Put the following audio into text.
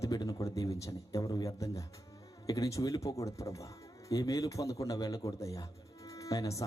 బిడ్డను కూడా దీవించండి. ఎవరు వ్యర్థంగా ఇక్కడి నుంచి వెళ్ళిపోకూడదు ప్రభా. ఏ మేలు పొందకుండా వెళ్ళకూడదయ్యా. ఆయన.